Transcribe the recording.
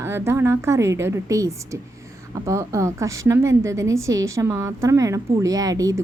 അതാണ് ആ കറിയുടെ ഒരു ടേസ്റ്റ്. അപ്പോൾ കഷ്ണം വെന്തതിന് ശേഷം മാത്രം വേണം പുളി ആഡ് ചെയ്ത്.